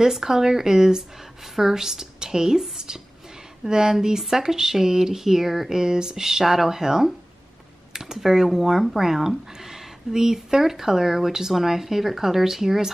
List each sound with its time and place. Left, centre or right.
0.0 s speech: centre
3.6 s speech: right; by 5.8 s centre
5.8 s speech: right